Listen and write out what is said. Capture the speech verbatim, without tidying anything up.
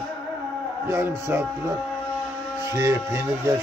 Yarım saat bırak. Şeye, peynir gevşer.